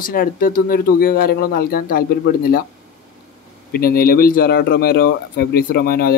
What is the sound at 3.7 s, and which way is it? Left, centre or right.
Speech, left.